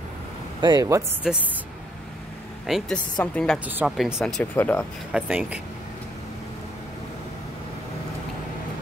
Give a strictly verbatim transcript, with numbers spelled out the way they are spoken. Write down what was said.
Wait, what's this? I think this is something that the shopping center put up, I think.